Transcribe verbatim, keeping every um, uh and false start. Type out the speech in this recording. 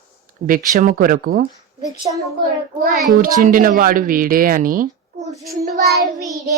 భిక్షము కొరకు భిక్షము కొరకు కూర్చుండిన వాడు వీడే అని కూర్చుండువాడు వీడే.